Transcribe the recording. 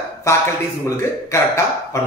Faculties உங்களுக்கு கரெக்டா பண்ணுவாங்க.